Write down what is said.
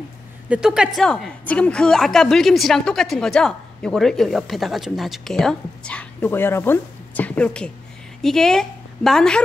근데 똑같죠? 네, 지금 그 아까 물김치랑 똑같은 거죠? 요거를 요 옆에다가 좀 놔줄게요. 자, 요거 여러분. 자, 요렇게. 이게 만 하루.